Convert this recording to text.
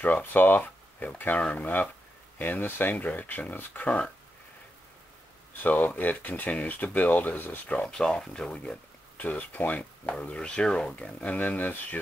Drops off, we have counter EMF in the same direction as current. So it continues to build as this drops off until we get to this point where there's zero again. And then it's